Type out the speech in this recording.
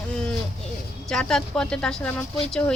যাতায়াত পথে তার সাথে আমার পরিচয়।